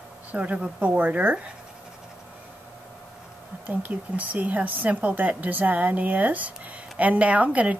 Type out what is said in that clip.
Sort of a border. I think you can see how simple that design is. And now I'm going to